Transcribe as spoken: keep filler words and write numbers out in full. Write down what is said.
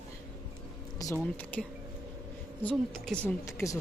Зонтики. Зонтики, зонтики, зонтики.